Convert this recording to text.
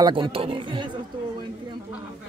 Con todo. Estuvo buen tiempo.